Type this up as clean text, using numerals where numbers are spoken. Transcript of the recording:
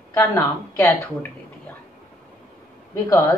का नाम cathode ray दिया, because.